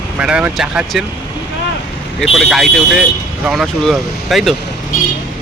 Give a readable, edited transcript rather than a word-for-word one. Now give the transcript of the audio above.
Madam এখন চা খাচ্ছেন, এরপরে গাড়িতে উঠে রওনা শুরু হবে, তাই তো?